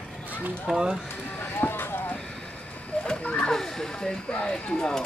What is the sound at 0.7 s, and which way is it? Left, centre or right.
Speech, centre.